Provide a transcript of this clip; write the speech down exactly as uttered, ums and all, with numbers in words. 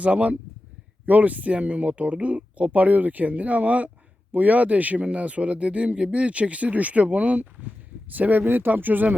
Zaman yol isteyen bir motordu. Koparıyordu kendini ama bu yağ değişiminden sonra dediğim gibi çekisi düştü. Bunun sebebini tam çözemedim.